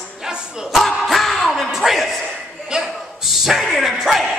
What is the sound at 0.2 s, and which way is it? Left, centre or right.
Music, centre.